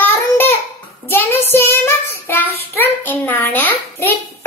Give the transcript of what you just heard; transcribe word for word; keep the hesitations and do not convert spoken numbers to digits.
ജനക്ഷേമ രാഷ്ട്രം എന്നാണ്.